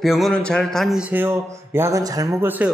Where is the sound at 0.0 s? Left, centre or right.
Centre.